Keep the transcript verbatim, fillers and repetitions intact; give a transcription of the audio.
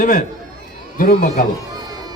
Değil mi? Durun bakalım.